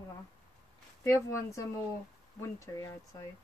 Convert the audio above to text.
The other ones are more wintry, I'd say.